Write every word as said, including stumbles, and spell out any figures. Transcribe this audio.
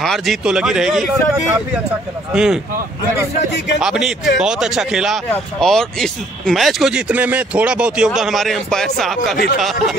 हार जीत तो लगी रहेगी। काफी अच्छा खेला। हम्म अवनीत बहुत अच्छा खेला और इस मैच को जीतने में थोड़ा बहुत योगदान हमारे अंपायर साहब का भी था।